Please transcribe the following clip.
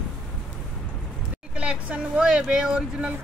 Collection वो है बे original.